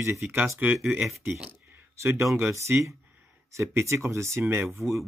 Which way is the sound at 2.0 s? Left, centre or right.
Right.